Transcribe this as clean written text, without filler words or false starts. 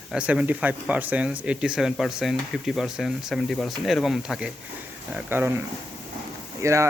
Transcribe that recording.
75%, 87%, 50%, 70% এরকম থাকে। কারণ এরা।